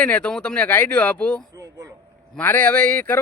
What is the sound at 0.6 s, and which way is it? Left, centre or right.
Speech, left.